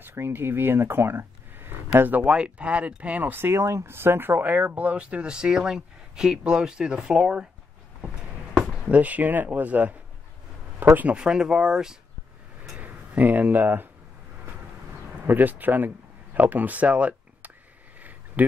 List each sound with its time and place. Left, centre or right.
0.0 s speech: right
2.2 s speech: centre
8.8 s speech: right
11.1 s speech: centre
12.8 s speech: right
15.2 s speech: right